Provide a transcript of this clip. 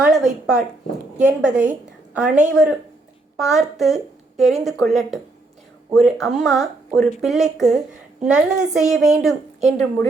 வைப்பாள் என்பதை அனைவரும் பார்த்து தெரிந்து கொள்ளட்டும். ஒரு அம்மா ஒரு பிள்ளைக்கு நல்லது செய்ய வேண்டும் என்று முடிவு.